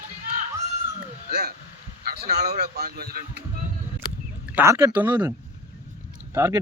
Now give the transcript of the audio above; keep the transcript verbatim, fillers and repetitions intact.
அதான் கடைசி நாலு ஓவர் பாஞ்சு பாஞ்சு ரன். டார்கெட் தொண்ணூறு டார்கெட்.